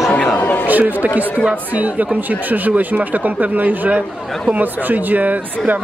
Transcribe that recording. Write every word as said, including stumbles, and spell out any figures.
Czy w takiej sytuacji, jaką dzisiaj przeżyłeś, masz taką pewność, że pomoc przyjdzie sprawnie?